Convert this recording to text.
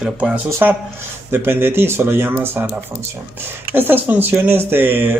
Lo puedas usar. Depende de ti, solo llamas a la función. Estas funciones de